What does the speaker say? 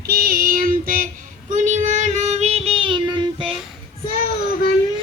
ಕೇಯಂತೆ ಕುಣಿವ ನವಿಲಿನಂತೆ ಸೌಗಂಧ.